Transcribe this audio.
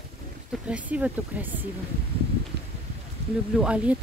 Что красиво, то красиво. Люблю, а летом.